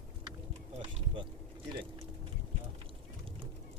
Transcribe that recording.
Bak şimdi bak. Direkt. Ha.